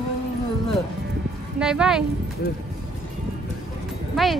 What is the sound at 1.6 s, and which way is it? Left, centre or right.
Speech, centre.